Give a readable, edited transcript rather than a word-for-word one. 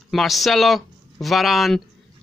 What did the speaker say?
Marcelo, Varane,